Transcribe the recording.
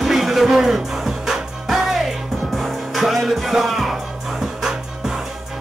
Clean in the room. Hey! Silencer.